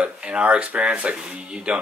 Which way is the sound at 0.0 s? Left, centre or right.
Right.